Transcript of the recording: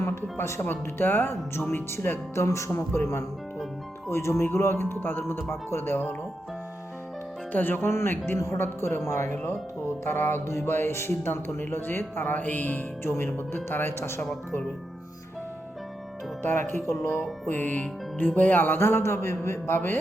মাটির পাশে আবার দুইটা জমি ছিল একদম সমপরিমাণ। তো ওই জমিগুলো কিন্তু তাদের মধ্যে ভাগ করে দেওয়া হলো। পিতা যখন একদিন হঠাৎ করে মারা গেল, তো তারা দুই ভাই সিদ্ধান্ত নিল যে তারা এই জমির মধ্যে তারাই চাষাবাদ করবে। তো তারা কি করলো, ওই দুই ভাই আলাদা আলাদা ভাবে।